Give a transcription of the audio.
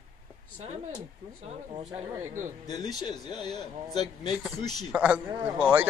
Salmon. Salmon. Very good. Delicious, yeah. It's like make sushi. بابا.